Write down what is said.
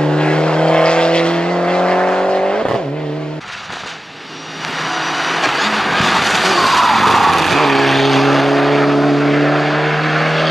(no speech)